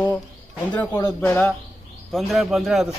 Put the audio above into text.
ತೊಂದರೆ ಕೊಡೋದು ಬೇಡ, ತೊಂದರೆ ಬಂದರೆ ಅದು.